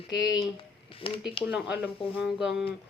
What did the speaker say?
Okay. Hindi ko lang alam kung hanggang